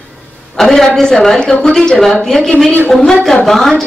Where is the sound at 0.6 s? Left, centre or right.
Centre.